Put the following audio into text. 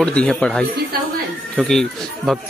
दी है पढ़ाई, क्योंकि भक्ति।